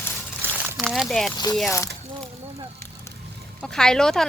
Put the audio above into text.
เนื้อแดดเดียว เขาขายโลเท่า